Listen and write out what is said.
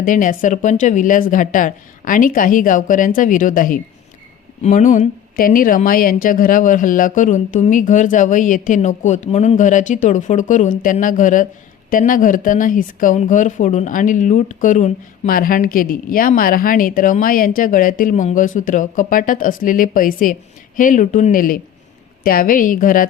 देण्यास सरपंच विलास घाटाळ आणि काही गावकऱ्यांचा विरोध आहे. म्हणून त्यांनी रमा यांच्या घरावर हल्ला करून तुम्ही घर जावई येथे नकोत म्हणून घराची तोडफोड करून त्यांना घरताना हिसकावून घर फोडून आणि लूट करून मारहाण केली. या मारहाणीत रमा यांच्या गळ्यातील मंगळसूत्र, कपाटात असलेले पैसे हे लुटून नेले. त्यावेळी घरात.